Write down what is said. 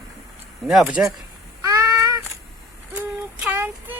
Ne yapacak? Kendi.